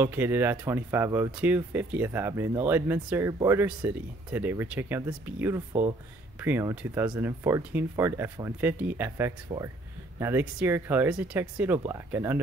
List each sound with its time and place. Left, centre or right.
0.0 s speech: centre
9.5 s speech: centre
10.1 s speech: centre